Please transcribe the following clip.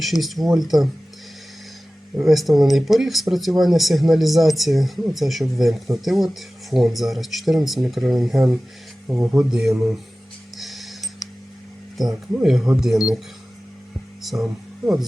6 вольта. Виставлений поріг спрацювання сигналізації. Ну, це щоб вимкнути. От фон зараз 14 мікрорентген в годину. Так, ну і годинник сам. От.